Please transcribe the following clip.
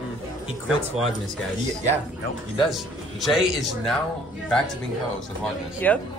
He quits Vlogmas, guys. Yeah, nope, he does. Jay is now back to being co-host of Vlogmas. Yep.